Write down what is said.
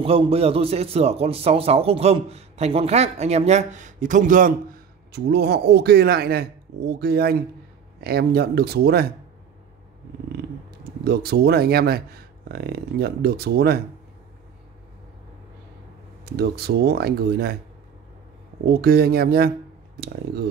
Bây giờ tôi sẽ sửa con 6600 thành con khác anh em nhé. Thì thông thường chủ lô họ ok lại này, ok anh, em nhận được số này, được số này anh em này. Đấy, nhận được số này, được số anh gửi này, ok anh em nhé. Đấy, gửi.